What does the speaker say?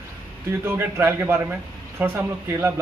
तो ये तो हो गया ट्रायल के बारे में। थोड़ा सा हम लोग केरला।